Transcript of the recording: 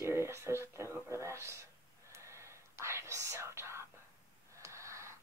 Serious, there's a thing over this. I'm so dumb.